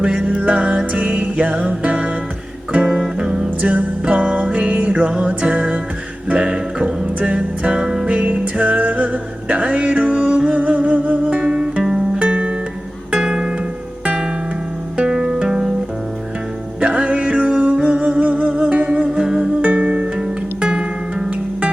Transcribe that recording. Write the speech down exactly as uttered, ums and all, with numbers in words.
เวลาที่ยาวนาน คงจะพอให้รอเธอ และคงจะทำให้เธอได้รู้ ได้รู้